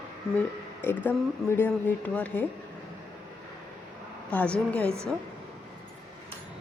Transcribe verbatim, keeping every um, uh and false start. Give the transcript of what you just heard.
मी एकदम मीडियम हीटवर हे भाजून घ्यायचं.